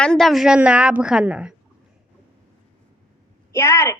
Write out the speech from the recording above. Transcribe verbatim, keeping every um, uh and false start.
Панда вже набрана. Ярик.